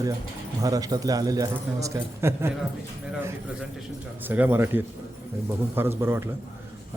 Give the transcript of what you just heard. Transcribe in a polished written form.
महाराष्ट्रातले आलेले आहेत. नमस्कार. मेरा अभी प्रेजेंटेशन चालू. सगळ्या मराठी आहेत आणि बघून फारच बरं वाटलं.